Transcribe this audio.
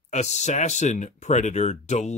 Assassin Predator